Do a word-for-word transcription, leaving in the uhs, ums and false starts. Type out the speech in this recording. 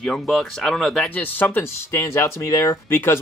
Young Bucks. I don't know, that just, something stands out to me there because